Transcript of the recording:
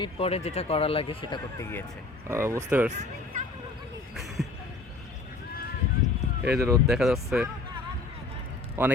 Minute পরে যেটা করা লাগে সেটা করতে গিয়েছে। বুঝতে পারছি। এই যে রোদ দেখা যাচ্ছে। অনেক।